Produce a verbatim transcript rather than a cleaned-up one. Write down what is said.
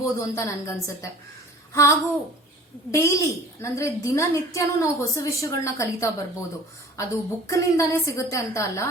ಅಂತ ನನ್ಗನ್ಸುತ್ತೆ. ಹಾಗೂ ಡೈಲಿ, ಅಂದ್ರೆ ದಿನನಿತ್ಯನೂ ನಾವು ಹೊಸ ವಿಷಯಗಳನ್ನ ಕಲಿತಾ ಬರ್ಬೋದು. ಅದು ಬುಕ್ನಿಂದಾನೇ ಸಿಗುತ್ತೆ ಅಂತ ಅಲ್ಲ.